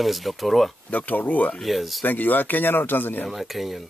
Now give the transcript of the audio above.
Name is Dr. Rua. Dr. Rua. Yes. Thank you. You are Kenyan or Tanzanian? I'm a Kenyan.